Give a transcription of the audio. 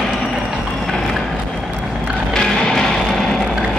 (no speech)